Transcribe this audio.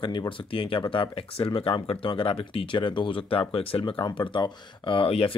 करनी पड़ सकती है। क्या पता आप एक्सेल में काम करते हो, अगर आप एक टीचर हैं तो हो सकता है आपको एक्सेल में काम पड़ता हो, या फिर।